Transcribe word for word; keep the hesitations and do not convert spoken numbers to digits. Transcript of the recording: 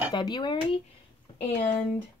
February, and